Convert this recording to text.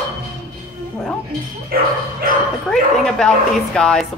Well, the great thing about these guys,